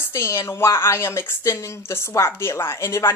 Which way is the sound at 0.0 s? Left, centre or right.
Left.